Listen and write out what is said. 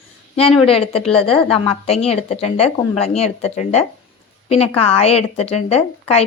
ഞാനിവിടെ എടുത്തിട്ടുള്ളത് മത്തങ്ങ എടുത്തിട്ടുണ്ട്, കുമ്പളങ്ങ എടുത്തിട്ടുണ്ട്, പിന്നെ കായ എടുത്തിട്ടുണ്ട്,